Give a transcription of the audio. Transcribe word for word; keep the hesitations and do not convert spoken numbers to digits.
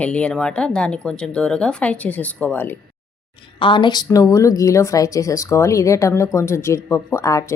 Healthy అనమాట. దాన్ని కొంచెం దూరగా ఫ్రై చేసేసుకోవాలి. ఆ నెక్స్ట్ నువ్వులు గీలో ఫ్రై చేసేసుకోవాలి. ఇదే టైంలో కొంచెం జీడిపప్పు యాడ్.